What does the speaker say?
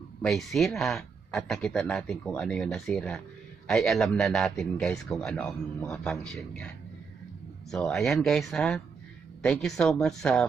May sira at nakita natin kung ano yung nasira, ay alam na natin guys kung ano ang mga function niya. So ayan guys ha. Thank you so much sa